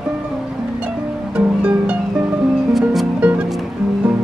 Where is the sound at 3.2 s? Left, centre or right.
Centre.